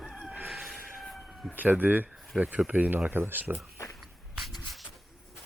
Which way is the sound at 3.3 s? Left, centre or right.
Right.